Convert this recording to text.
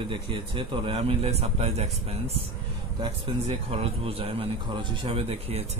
দেখিয়েছে। তো রেয়ামিলে supplies expense, তো এক্সপেন্স দিয়ে খরচ বোঝায়, মানে খরচ হিসাবে দেখিয়েছে।